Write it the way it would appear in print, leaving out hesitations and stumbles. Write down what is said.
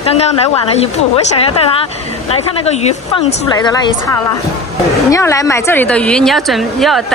刚刚来晚了一步，我想要带他来看那个鱼放出来的那一刹那。你要来买这里的鱼，你要等。